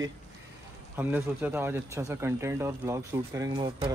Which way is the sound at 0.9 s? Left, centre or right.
Centre.